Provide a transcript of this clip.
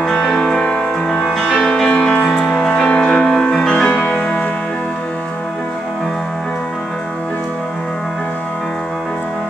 (no speech)